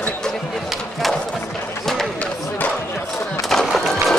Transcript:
Řekli, že chtějí říkat, že asi ne.